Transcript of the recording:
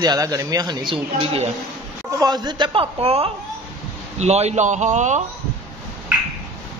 ज्यादा गर्मी है, हनी सूख भी गया। आवाज देता है पापा। ला इलाहा।